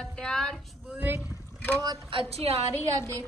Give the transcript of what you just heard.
तैयार, खुशबू भी बहुत अच्छी आ रही है, आप देख।